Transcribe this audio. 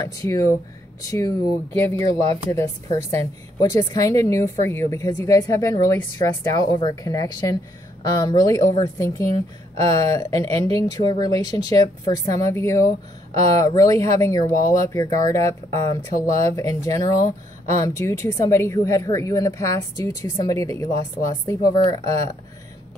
To give your love to this person, which is kind of new for you because you guys have been really stressed out over a connection, really overthinking an ending to a relationship for some of you, really having your wall up, your guard up to love in general, due to somebody who had hurt you in the past, due to somebody that you lost a lot of sleep over.